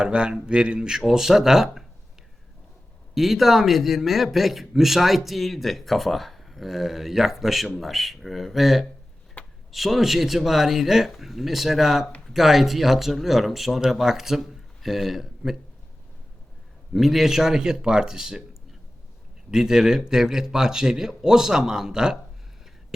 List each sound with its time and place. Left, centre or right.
0.0 s a man's voice: centre
3.2 s speech: centre
9.4 s a sound: left
9.7 s speech: centre
16.9 s a man's voice: centre
19.5 s a man's voice: centre